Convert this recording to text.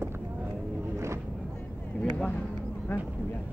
หิวยัง ฮะ หิวยัง